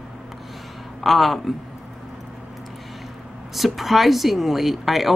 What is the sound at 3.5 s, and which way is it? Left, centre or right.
Speech, centre.